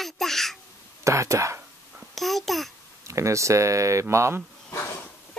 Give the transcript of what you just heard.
Dada. Dada. Can you say mom?